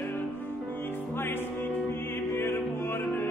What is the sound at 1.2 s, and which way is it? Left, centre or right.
Music, left.